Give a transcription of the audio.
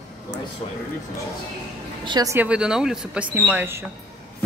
Сейчас я выйду на улицу, поснимаю еще.